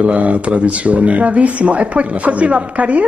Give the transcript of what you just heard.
La tradizione. Bravissimo, e poi così la carriera.